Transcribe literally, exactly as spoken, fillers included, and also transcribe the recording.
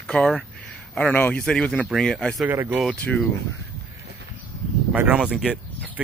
Car. I don't know. He said he was gonna bring it. I still gotta go to my grandma's and get.